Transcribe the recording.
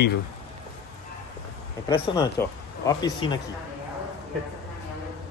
É impressionante, ó. Ó a piscina aqui.